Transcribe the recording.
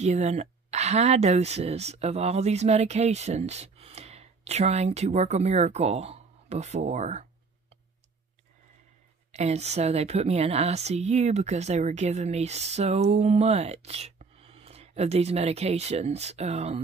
Given high doses of all these medications, trying to work a miracle before. And so they put me in ICU because they were giving me so much of these medications.